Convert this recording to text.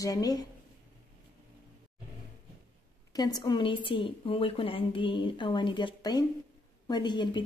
الجميع. كانت امنيتي هو يكون عندي الاواني ديال الطين، وهذه هي البداية.